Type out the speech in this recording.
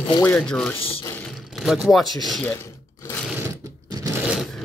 Voyagers. Like, watch this shit.